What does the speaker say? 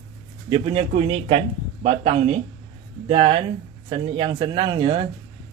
Dia punya keunikan batang ni, dan yang senangnya.